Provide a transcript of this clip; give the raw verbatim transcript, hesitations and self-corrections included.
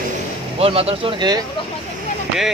Pun matur suwun nggih. Nggih.